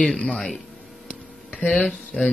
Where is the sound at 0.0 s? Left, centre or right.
Centre.